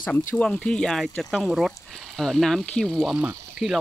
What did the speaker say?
3ช่วงที่ยายจะต้องรด น้ำขี้วัวหมักที่เรา